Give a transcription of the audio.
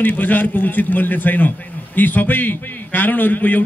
बजारको उचित मूल्य छैन। यी सबै कारणहरूको।